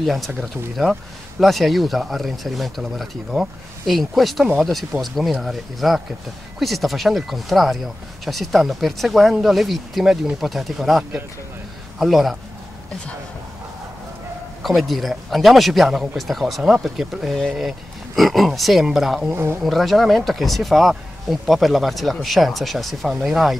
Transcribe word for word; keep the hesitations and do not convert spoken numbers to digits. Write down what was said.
Accoglienza gratuita, la si aiuta al reinserimento lavorativo e in questo modo si può sgominare il racket. Qui si sta facendo il contrario, cioè si stanno perseguendo le vittime di un ipotetico racket. Allora, Esatto. come dire, andiamoci piano con questa cosa, no? Perché eh, sembra un, un ragionamento che si fa un po' per lavarsi la coscienza, cioè si fanno i raid.